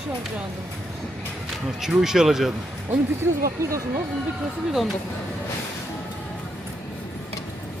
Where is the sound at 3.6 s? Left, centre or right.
Right.